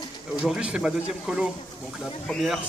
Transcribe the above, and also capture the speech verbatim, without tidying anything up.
Aujourd'hui, je fais ma deuxième colo. Donc la première,